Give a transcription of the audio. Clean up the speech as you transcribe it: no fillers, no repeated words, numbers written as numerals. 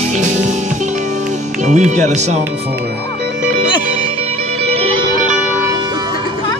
And we've got a song for her.